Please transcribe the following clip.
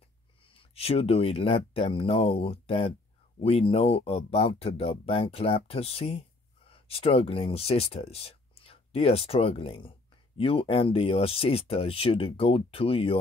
Should we let them know that we know about the bankruptcy? Struggling sisters. Dear struggling, you and your sister should go to your